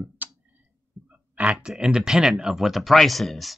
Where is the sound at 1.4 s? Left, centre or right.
Right.